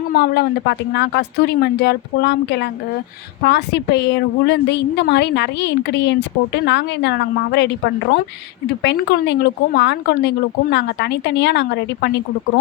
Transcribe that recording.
மாவில் வந்து பார்த்திங்கன்னா கஸ்தூரி மஞ்சள், பூலாங்கிழங்கு, பாசிப்பயிர், உளுந்து இந்த மாதிரி நிறைய இன்க்ரீடியன்ட்ஸ் போட்டு நாங்கள் இந்த நலங்கு மாவை ரெடி பண்ணுறோம். இது பெண் குழந்தைங்களுக்கும் ஆண் குழந்தைங்களுக்கும் நாங்கள் தனித்தனியாக நாங்கள் ரெடி பண்ணி கொடுக்குறோம்.